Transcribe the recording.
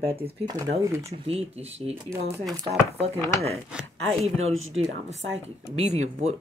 About this. People know that you did this shit. You know what I'm saying? Stop fucking lying. I even know that you did. I'm a psychic medium.